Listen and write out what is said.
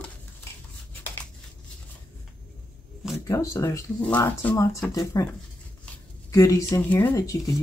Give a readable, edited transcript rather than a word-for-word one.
There we go. So there's lots and lots of different goodies in here that you could